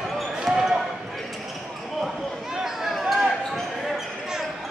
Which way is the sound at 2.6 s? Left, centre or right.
Centre.